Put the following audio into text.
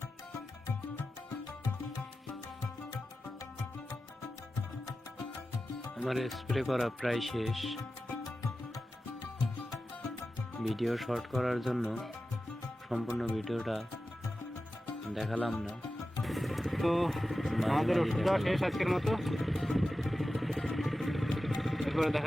আমার স্প্রে করা প্রায় শেষ। ভিডিও শর্ট করার জন্য সম্পূর্ণ ভিডিওটা দেখালাম না। তো আমাদের ওষুধ দেওয়া শেষ আজকের মতো। এরপরে দেখা।